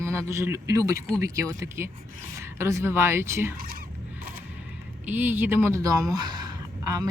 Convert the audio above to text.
Вона дуже любить кубики отакі розвиваючі. І їдемо додому. А ми